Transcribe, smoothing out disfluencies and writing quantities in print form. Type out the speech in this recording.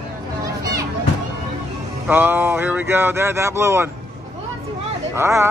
Oh, here we go. There, that blue one. All right.